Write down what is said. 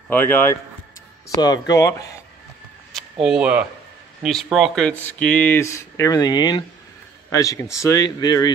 Okay, so I've got all the new sprockets, gears, everything in. As you can see, there